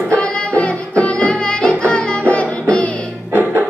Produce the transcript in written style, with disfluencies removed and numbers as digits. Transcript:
Kolaveri, Kolaveri, Kolaveri.